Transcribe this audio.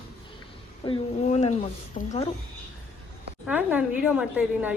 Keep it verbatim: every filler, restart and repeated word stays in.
ಅಯ್ಯೋ, ನನ್ನ ಮಗ ಬಂಗಾರು. ಹಾಂ, ನಾನು ವೀಡಿಯೋ ಮಾಡ್ತಾ ಇದ್ದೀನಿ.